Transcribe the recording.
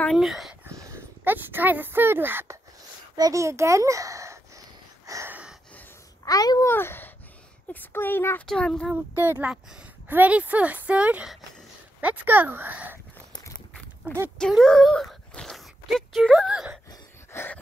Let's try the third lap. Ready again? I will explain after I'm done with third lap. Ready for third? Let's go.